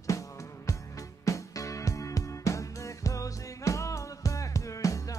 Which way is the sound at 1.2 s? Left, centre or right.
Left.